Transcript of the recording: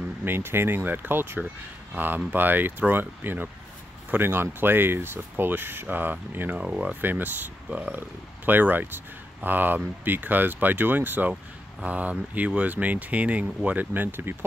Maintaining that culture by throwing, putting on plays of Polish, famous playwrights, because by doing so, he was maintaining what it meant to be Polish.